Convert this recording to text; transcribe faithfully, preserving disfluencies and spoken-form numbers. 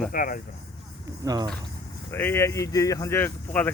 পোকা আর আসবে না। ও। এই এই যে এখন যে পোকা।